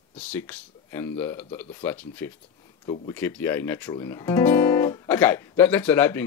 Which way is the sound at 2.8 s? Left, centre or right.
Left.